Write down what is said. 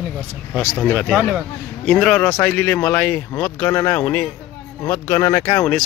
गर्छ। हस्, धन्यवाद। धन्यवाद। इन्द्र रसाइलीले मलाई मतगणना कहाँ हुनेछ?